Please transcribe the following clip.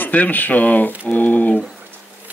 З тим, що у